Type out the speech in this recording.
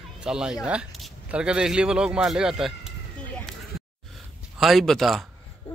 चलना ही है, तड़के देख लिए व्लॉग मार लेगा। ठीक है। हाँ ही बता।